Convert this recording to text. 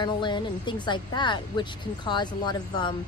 Adrenaline and things like that, which can cause a lot of